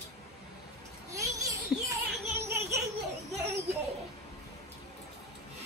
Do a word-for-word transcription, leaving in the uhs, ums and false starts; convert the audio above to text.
Yeah, yeah, yeah, yeah, yeah, yeah, yeah, yeah.